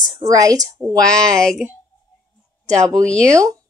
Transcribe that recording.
Write wag. W.